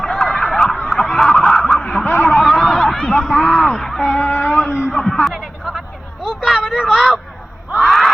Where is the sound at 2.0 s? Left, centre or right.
Left.